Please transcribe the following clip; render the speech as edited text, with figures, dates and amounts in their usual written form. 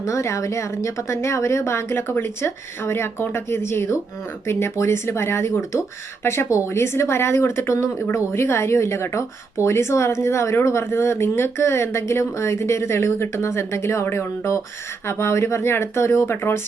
രാവിലെ അറിഞ്ഞപ്പോൾ തന്നെ അവർ ബാങ്കിലൊക്കെ വിളിച്ച് അവർ അക്കൗണ്ടൊക്കെ ഇത് ചെയ്തു. പിന്നെ പോലീസിൽ പരാതി കൊടുത്തു. പക്ഷേ പോലീസിൽ പരാതി കൊടുത്തിട്ടൊന്നും ഇവിടെ ഒരു കാര്യവും ഇല്ല കേട്ടോ. പോലീസ് പറഞ്ഞത്, അവരോട് പറഞ്ഞത്, നിങ്ങൾക്ക് എന്തെങ്കിലും ഇതിന്റെ ഒരു തെളിവ് കിട്ടുന്ന എന്തെങ്കിലും അവിടെ ഉണ്ടോ? അപ്പോൾ അവർ പറഞ്ഞ അടുത്തൊരു പെട്രോൾ